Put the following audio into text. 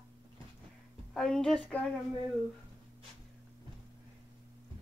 I'm just gonna move.